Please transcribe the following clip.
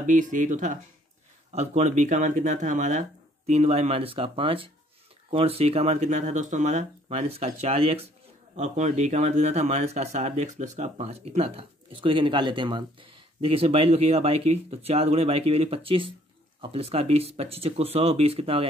20, यही तो था। और कोण बी का मान कितना था हमारा 3y minus का 5। कोण सी का मान कितना था दोस्तों हमारा माइनस का 4x, और कोण डी का मान कितना था माइनस का 7x plus का 5, इतना था। इसको देखिए निकाल लेते हैं मान। देखिए इसमें बाई रखिएगा बाई की, तो 4 गुणे बाई की वैल्यू 25 और प्लस का 20, 25 को 100, 20 कितना हो गया।